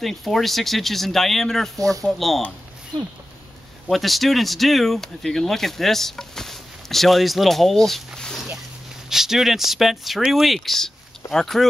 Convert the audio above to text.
4 to 6 inches in diameter, 4 foot long. What the students do, if you can look at this, see all these little holes? Yeah. Students spent 3 weeks. Our crew.